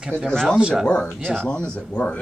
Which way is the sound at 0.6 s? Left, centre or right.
Centre.